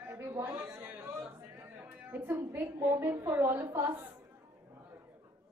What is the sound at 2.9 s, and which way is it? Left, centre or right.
A woman's voice, right.